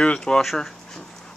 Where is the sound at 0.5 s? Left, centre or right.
Centre.